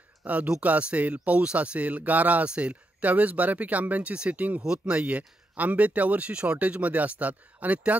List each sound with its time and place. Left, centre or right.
0.2 s speech: right